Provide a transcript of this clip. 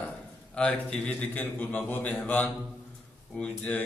Ark TV dikin ku me bo mêhvan û.